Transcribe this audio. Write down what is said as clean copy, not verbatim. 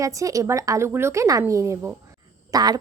গেছে, এবার আলুগুলোকে নামিয়ে নেব। তার।